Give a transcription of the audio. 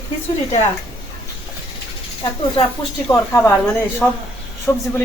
খিচুড়িটা এতটা পুষ্টিকর খাবার, মানে সব সবজিগুলি।